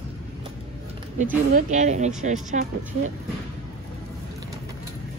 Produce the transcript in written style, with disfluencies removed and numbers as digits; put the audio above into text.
Did you look at it? Make sure it's chocolate chip.